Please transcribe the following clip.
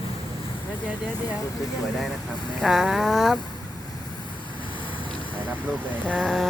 เดี๋ยวเดี๋ยวเดี๋ยว รูปสวยๆได้นะครับแม่ ครับ ถ่ายรับรูปเลย ครับ